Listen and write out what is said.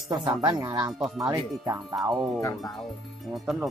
Terus sampean ngantos malih 3 tahun. 3 tahun. Ngoten lho.